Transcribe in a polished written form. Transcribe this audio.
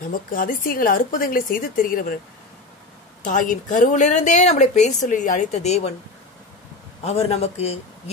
நமக்கு அதிசயங்கள் அற்புதங்களை செய்து தருகிறவர். தாயின் கருவிலிருந்தே நம்மளை பெயர் சொல்லி அழைத்த தேவன் அவர் நமக்கு.